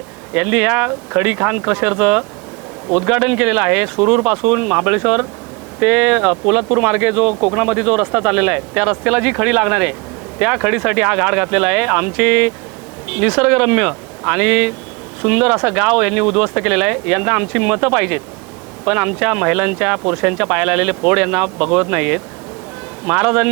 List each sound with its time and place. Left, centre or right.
0.3 s speech: centre